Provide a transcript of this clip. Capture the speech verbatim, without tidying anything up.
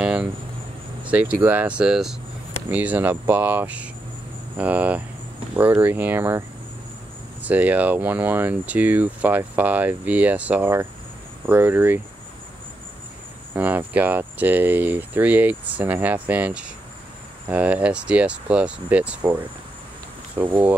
And safety glasses. I'm using a Bosch uh, rotary hammer. It's a uh, one one two five five V S R rotary. And I've got a three eighths and a half inch uh, S D S plus bits for it. So we'll